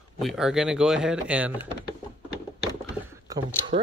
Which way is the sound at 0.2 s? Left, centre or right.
Centre.